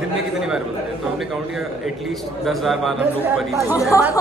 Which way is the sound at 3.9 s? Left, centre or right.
Centre.